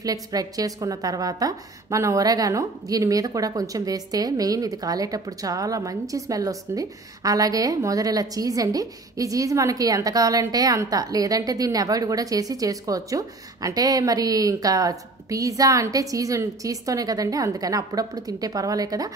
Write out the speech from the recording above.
Flakes spread చేసుకున్న తర్వాత మనం ఒరెగానో దీని మీద కూడా కొంచెం వేస్తే మెయిన్ ఇది కాలేటప్పుడు చాలా మంచి స్మెల్ వస్తుంది. అలాగే మొజరెల్లా చీజ్ అండి. ఈ చీజ్ మనకి ఎంత కావాలంటే అంత, లేదంటే దీన్ని అవాయిడ్ కూడా చేసుకోవచ్చు. అంటే మరి ఇంకా పిజ్జా అంటే చీజ్తోనే కదండి, అందుకని అప్పుడప్పుడు తింటే పర్వాలేదు కదా.